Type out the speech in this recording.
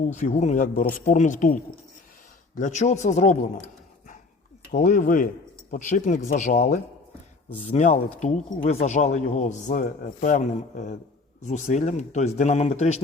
Фігурну, якби розпорну втулку. Для чого це зроблено? Коли ви подшипник зажали, зм'яли втулку, ви зажали його з певним зусиллям, тобто динамометричним.